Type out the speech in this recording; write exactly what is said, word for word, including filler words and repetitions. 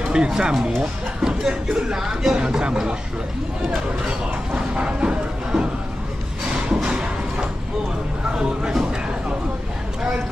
可以蘸馍，蘸馍吃。